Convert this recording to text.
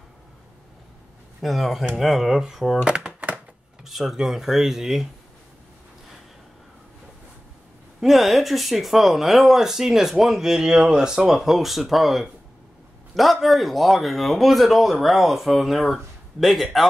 And I'll hang that up before it starts going crazy. Yeah, interesting phone. I know I've seen this one video that someone posted probably not very long ago. It was an older Rowlet phone. They were making out.